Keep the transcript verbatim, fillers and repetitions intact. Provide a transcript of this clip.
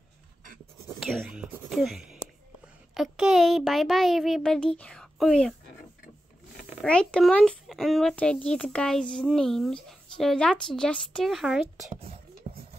Dun, dun. Okay, bye-bye everybody. Oh yeah. Write the month and what are these guys' names. So that's Jester Heart.